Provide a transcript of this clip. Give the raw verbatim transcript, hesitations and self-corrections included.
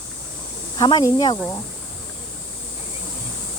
가만히 있냐고.